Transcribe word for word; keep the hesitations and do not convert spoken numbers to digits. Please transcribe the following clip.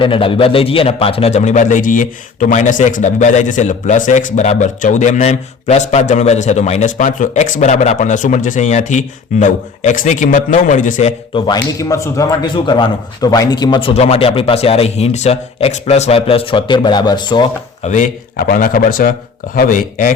એને ડાબી બાજુ લઈ જઈએ અને પાંચના જમણી બાજુ લઈ જઈએ તો માઇનસ એક્સ ડાબી બાજુ આવી જશે એટલે પ્લસ એક્સ બરાબર ચૌદ એમના એમ, પ્લસ પાંચ જમણી બાજુ જશે તો માઇનસ પાંચ. તો એક્સ બરાબર આપણને શું મળી જશે અહીંયાથી? નવ. એક્સની કિંમત નવ મળી જશે. તો વાયની કિંમત શોધવા માટે શું કરવાનું? તો વાયની કિંમત શોધવા માટે આપણી પાસે આ રહી હિન્ટ છે, x plus Y plus છોતેર બરાબર સો. હવે આપણને ખબર છે કે હવે.